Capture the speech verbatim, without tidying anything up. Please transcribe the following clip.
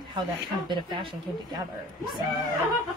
how that kind of bit of fashion came together. So.